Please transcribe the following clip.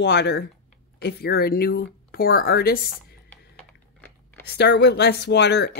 Water. If you're a new pour artist, start with less water.